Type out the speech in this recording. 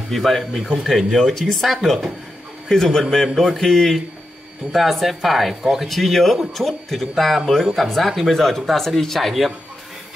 Vì vậy mình không thể nhớ chính xác được. Khi dùng phần mềm đôi khi chúng ta sẽ phải có cái trí nhớ một chút thì chúng ta mới có cảm giác. Nhưng bây giờ chúng ta sẽ đi trải nghiệm.